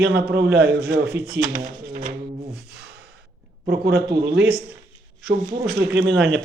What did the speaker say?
Я направляю вже офіційно в прокуратуру лист, щоб порушили кримінальне.